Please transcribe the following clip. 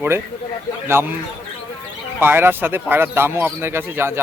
করে নাম পায়রার সাথে পায়রার দামও আপনাদের কাছে।